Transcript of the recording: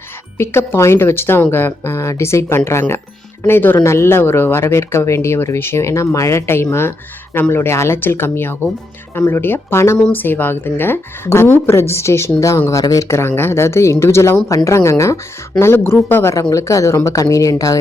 Pickup பாயிண்ட்டை வச்சு தான் அவங்க டிசைட் பண்ணுறாங்க. ஆனால் இது ஒரு நல்ல ஒரு வரவேற்க வேண்டிய ஒரு விஷயம். ஏன்னா மழை டைமு நம்மளுடைய அலைச்சல் கம்மியாகும், நம்மளுடைய பணமும் சேவ் ஆகுதுங்க. குரூப் ரெஜிஸ்ட்ரேஷன் தான் அவங்க வரவேற்கிறாங்க. அதாவது இண்டிவிஜுவலாகவும் பண்ணுறாங்கங்க. அதனால குரூப்பாக வர்றவங்களுக்கு அது ரொம்ப கன்வீனியண்ட்டாக.